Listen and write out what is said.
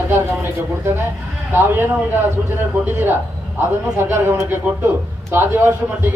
ಸರ್ಕಾರ ಗಮನಕ್ಕೆ ಕೊಡ್ತೇನೆ. ತಾವೇನು ಈಗ ಸೂಚನೆ ಕೊಟ್ಟಿದ್ದೀರಾ, ಅದನ್ನು ಸರ್ಕಾರ ಗಮನಕ್ಕೆ ಕೊಟ್ಟು ಸಾಧ್ಯವಾದಷ್ಟು ಮಟ್ಟಿಗೆ.